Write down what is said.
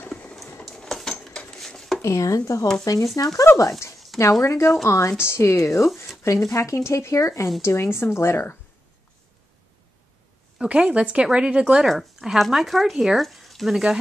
And the whole thing is now Cuddlebugged. Now we're going to go on to putting the packing tape here and doing some glitter. Okay, let's get ready to glitter. I have my card here. I'm going to go ahead